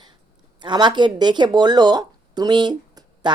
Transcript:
আমাকে দেখে বলল, তুমি।